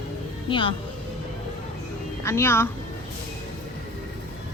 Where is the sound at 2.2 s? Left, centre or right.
Centre.